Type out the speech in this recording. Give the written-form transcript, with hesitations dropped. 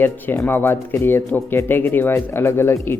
છે એમાં વાત કરીએ તો કેટેગરી વાઇઝ અલગ અલગ.